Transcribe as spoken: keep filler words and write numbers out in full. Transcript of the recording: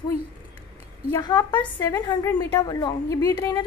वो यहाँ पर seven hundred metre long, ये बी ट्रेन है।